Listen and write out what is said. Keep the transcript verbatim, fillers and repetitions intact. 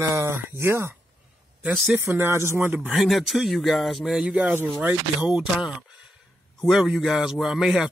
Uh, yeah, that's it for now. I just wanted to bring that to you guys, man. You guys were right the whole time. Whoever you guys were. I may have